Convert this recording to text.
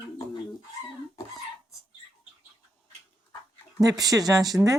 Ne pişireceksin şimdi?